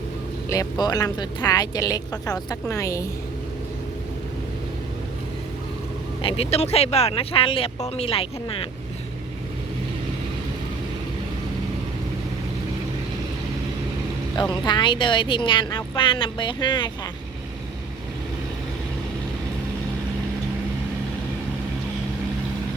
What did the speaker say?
เรือโป๊ะลำสุดท้ายจะเล็กกว่าเขาสักหน่อย อย่างที่ตุ้มเคยบอกนะคะ เรือโป๊ะมีหลายขนาด ส่งท้ายโดยทีมงานอัลฟานัมเบอร์5ค่ะ